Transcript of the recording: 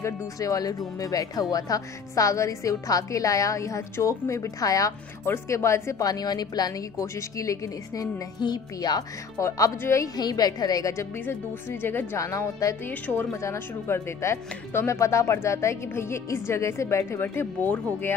दूसरे वाले रूम में बैठा हुआ था। सागर इसे उठा के लाया, यहाँ चौक में बिठाया और उसके बाद इसे पानी वानी पिलाने की कोशिश की, लेकिन इसने नहीं पिया। और अब जो है यहीं बैठा रहेगा। जब भी इसे दूसरी जगह जाना होता है तो ये शोर मचाना शुरू कर देता है, तो हमें पता पड़ जाता है कि भाई ये इस जगह से बैठे बैठे बोर हो गया।